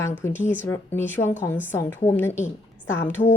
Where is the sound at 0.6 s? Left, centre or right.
Centre.